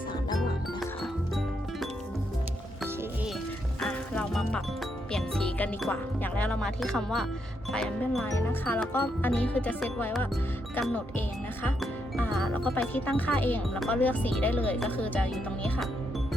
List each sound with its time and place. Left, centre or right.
3.8 s music: centre
7.7 s speech: centre